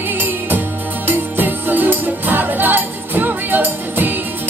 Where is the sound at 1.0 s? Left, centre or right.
Right.